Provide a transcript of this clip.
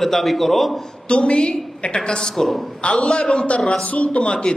দাবি করো, তুমি একটা কাজ করো, আল্লাহ এবং তার রাসূল তোমাকে